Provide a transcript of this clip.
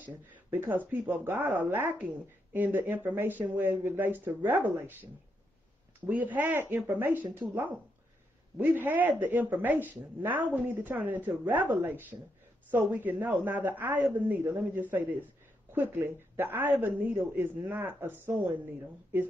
Because people of God are lacking in the information where it relates to revelation. We have had information too long. We've had the information. Now we need to turn it into revelation so we can know. Now, the eye of the needle, let me just say this quickly. The eye of a needle is not a sewing needle. It's